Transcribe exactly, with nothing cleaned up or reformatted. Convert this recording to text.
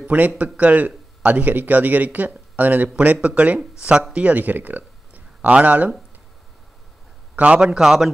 பிணைப்புகள் அதிகரிக்க அதிகரிக்க அதனது பிணைப்புகளின் சக்தி அதிகரிக்கிறது. ஆனாலும் கார்பன் கார்பன்.